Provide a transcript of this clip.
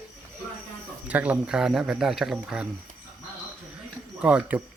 ชักรำคาญนะแพนด้าชักรำคาญ ก็จบ